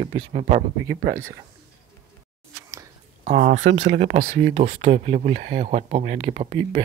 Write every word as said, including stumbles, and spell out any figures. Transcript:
Rupees में पर puppy की प्राइस है। सेम सेलर के पास भी दोस्तों अवेलेबल है व्हाइट पोमेरेनियन की पपी।